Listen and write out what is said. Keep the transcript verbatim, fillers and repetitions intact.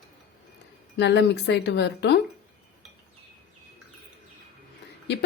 நல்லா மிக்ஸ் ஆகிட்டு வரட்டும். இப்போ.